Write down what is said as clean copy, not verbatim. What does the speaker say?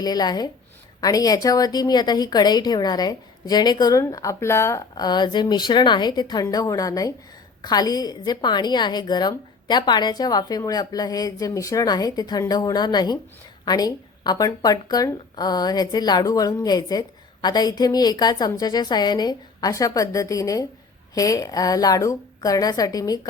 केलेलं आहे आणि याच्यावरती मी आता ही कढई ठेवणार आहे, जेणेकरून आपला जे मिश्रण आहे ते थंड होणार नाही. खाली जे पाणी आहे गरम, त्या पाण्याच्या वाफेमुळे आपलं हे जे मिश्रण आहे ते थंड होणार नाही आणि आपण पटकन ह्याचे लाडू वळून घ्यायचे आहेत. आता इथे मी एका चमच्याच्या साहाय्याने अशा पद्धतीने हे लाडू करण्यासाठी मी.